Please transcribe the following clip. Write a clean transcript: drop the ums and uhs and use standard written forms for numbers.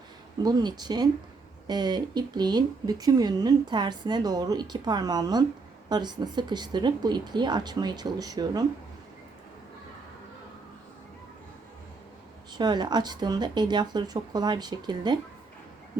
Bunun için ipliğin büküm yönünün tersine doğru iki parmağımın arasına sıkıştırıp bu ipliği açmaya çalışıyorum. Şöyle açtığımda elyafları çok kolay bir şekilde